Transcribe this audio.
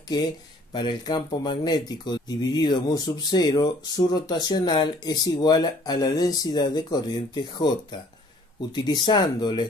Que para el campo magnético dividido mu sub 0, su rotacional es igual a la densidad de corriente J. Utilizando la